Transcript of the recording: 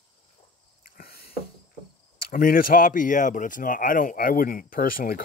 I mean, it's hoppy, yeah, but it's not, I wouldn't personally